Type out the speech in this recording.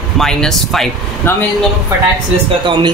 -5। ना मैं इन दोनों को फटाक से करता हूँ।